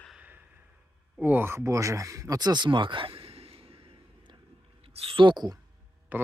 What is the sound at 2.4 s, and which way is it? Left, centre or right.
Speech, right.